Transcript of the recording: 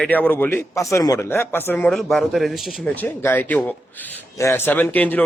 গাড়িটি আবারও বলি, পাঁচের মডেল, হ্যাঁ, পাঁচের মডেল, 12-তে রেজিস্ট্রেশন হয়েছে। গাড়িটি 7K engine.